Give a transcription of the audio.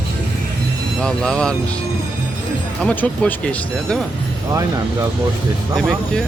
Vallahi varmış. Ama çok boş geçti, değil mi? Aynen, biraz boş geçti ama. Demek ki.